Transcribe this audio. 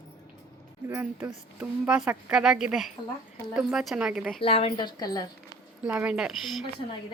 ಇದಂತೂ ತುಂಬ ಸಕ್ಕದಾಗಿದೆ. ಅಲ್ಲ? ತುಂಬ ಚೆನ್ನಾಗಿದೆ. Lavender colour. Lavender. ತುಂಬಾ ಚೆನ್ನಾಗಿದೆ.